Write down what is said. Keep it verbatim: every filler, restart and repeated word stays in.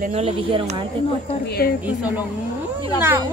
No le dijeron antes, pues. Y solo una.